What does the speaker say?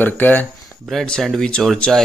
करके bread sandwich और चाय।